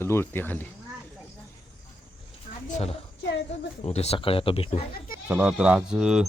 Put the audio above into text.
लोळते खाली. चला, उद्या सकाळी आता भेटू. चला तर आज.